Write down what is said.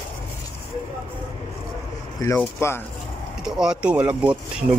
Hilaw pa. Ito ato, wala bot. Hinog.